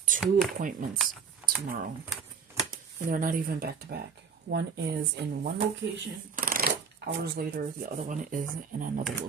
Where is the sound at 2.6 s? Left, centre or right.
Right.